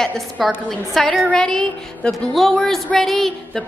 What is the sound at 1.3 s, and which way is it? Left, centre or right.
Speech, centre.